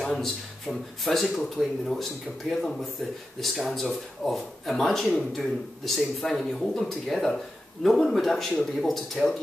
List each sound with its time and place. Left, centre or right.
0.0 s speech: centre
3.3 s speech: centre